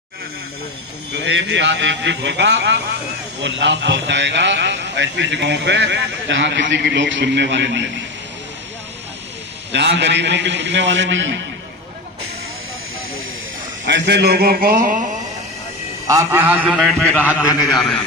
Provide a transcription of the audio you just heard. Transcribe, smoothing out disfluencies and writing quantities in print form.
जो एक साथ एकजुट होगा वो लाभ पहुंचाएगा ऐसी जगहों पे जहां किसी के लोग सुनने वाले नहीं हैं, जहां गरीबों की सुनने वाले नहीं हैं। ऐसे लोगों को आप यहां से बैठ के राहत देने जा रहे हैं।